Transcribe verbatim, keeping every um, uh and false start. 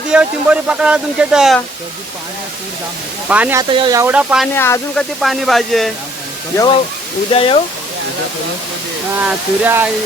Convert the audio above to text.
कधी येऊ चिंबोरी पकडायला तुमच्या इथं? पाणी आता एव- एवढा पाणी आहे, अजून कधी पाणी पाहिजे? येऊ उद्या येऊ. हा सूर्या.